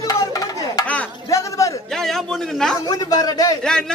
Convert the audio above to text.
ஒரு மூஞ்சி. ஆ. இதோ இருக்குது பாரு. ஏன் என் பொண்ணுக்குன்னா? மூஞ்சி பாரு டேய். ஏன் என்ன?